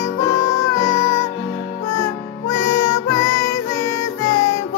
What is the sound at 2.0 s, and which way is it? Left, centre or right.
Music, centre.